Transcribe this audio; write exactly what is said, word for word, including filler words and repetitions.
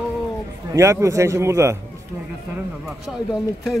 Ne yapıyorsun sen şimdi burada? Çaydanlık,